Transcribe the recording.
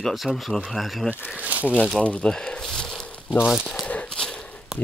Got some sort of flower coming out. Probably those ones with the nice.